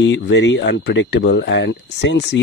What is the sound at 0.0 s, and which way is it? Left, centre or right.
Speech, left.